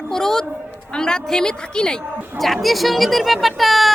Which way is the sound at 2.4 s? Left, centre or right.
Centre.